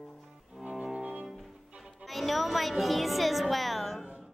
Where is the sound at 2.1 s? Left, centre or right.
Centre.